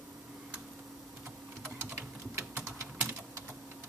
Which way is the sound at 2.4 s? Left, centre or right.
Right.